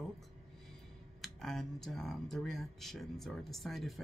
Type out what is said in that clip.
And the reactions or the side effects.